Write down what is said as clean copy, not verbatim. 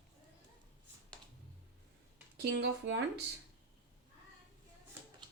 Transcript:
King of Wands.